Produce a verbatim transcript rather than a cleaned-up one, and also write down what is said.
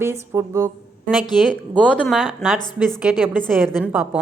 Food book. இன்றைக்கி கோதுமை nuts biscuit எப்படி செய்கிறதுன்னு பார்ப்போம்.